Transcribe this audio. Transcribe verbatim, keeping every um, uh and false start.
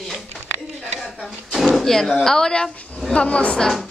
Bien, ahora vamos a...